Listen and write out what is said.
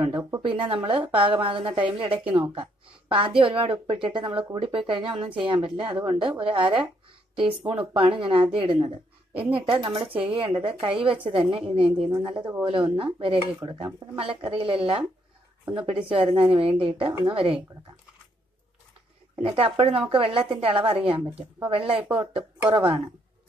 ഉപ്പ് പിന്നെ നമ്മൾ പാകമാകുന്ന ടൈമിൽ ഇടയ്ക്ക് നോക്കാം. അപ്പം ആദ്യം ഒരുപാട് ഉപ്പിട്ടിട്ട് നമ്മൾ കൂടിപ്പോയി കഴിഞ്ഞാൽ ഒന്നും ചെയ്യാൻ പറ്റില്ല. അതുകൊണ്ട് ഒരു അര ടീസ്പൂൺ ഉപ്പാണ് ഞാൻ ആദ്യം ഇടുന്നത്. എന്നിട്ട് നമ്മൾ ചെയ്യേണ്ടത് കൈവച്ച് തന്നെ ഇതിനെ എന്ത് ചെയ്യുന്നു, നല്ലതുപോലെ ഒന്ന് വിരകി കൊടുക്കാം. അപ്പം മലക്കറിയിലെല്ലാം ഒന്ന് പിടിച്ചു വരുന്നതിന് വേണ്ടിയിട്ട് ഒന്ന് വിരകി കൊടുക്കാം. എന്നിട്ട് അപ്പോഴും നമുക്ക് വെള്ളത്തിന്റെ അളവ് അറിയാൻ പറ്റും. അപ്പോൾ വെള്ളം ഇപ്പോൾ ഒട്ടും കുറവാണ്.